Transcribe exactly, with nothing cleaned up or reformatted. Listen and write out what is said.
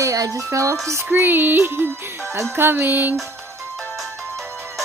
I just fell off the screen. I'm coming.